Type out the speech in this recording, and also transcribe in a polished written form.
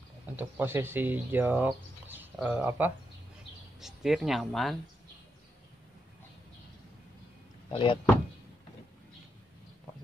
Untuk posisi jok, setir nyaman. Kita lihat.